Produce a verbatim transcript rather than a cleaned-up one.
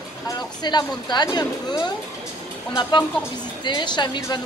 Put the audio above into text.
Alors c'est la montagne un peu. On n'a pas encore visité. Chamil va nous